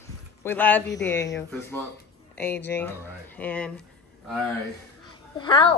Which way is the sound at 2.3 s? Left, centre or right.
Centre.